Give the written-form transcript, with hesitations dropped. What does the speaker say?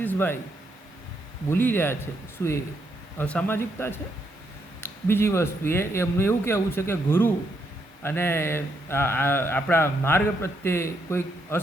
આશીષભાઈ બોલી રહ્યા છે, શું એ અસામાજિકતા છે? બીજી વસ્તુ એ એમનું એવું કહેવું છે કે ગુરુ અને આપણા માર્ગ પ્રત્યે કોઈ.